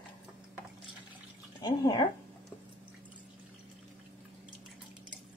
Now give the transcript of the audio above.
In here.